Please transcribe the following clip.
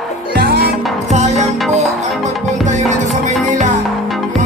Lahat, sayang po ang pagpunta nyo dito sa Maynila.